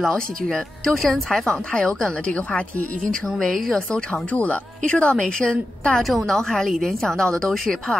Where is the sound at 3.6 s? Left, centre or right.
Centre.